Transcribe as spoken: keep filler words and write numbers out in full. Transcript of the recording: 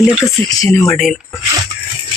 ഇതിന്റെയൊക്കെ സെക്ഷൻ ഇവിടെയാണ്.